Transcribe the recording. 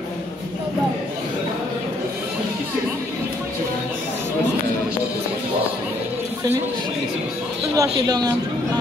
Finish? Just lock it down and.